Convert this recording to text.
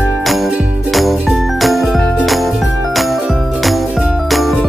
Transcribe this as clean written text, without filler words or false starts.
(no speech)